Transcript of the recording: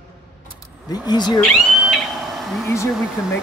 The easier we can make